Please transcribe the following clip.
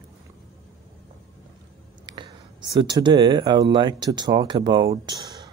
So today I would like to talk about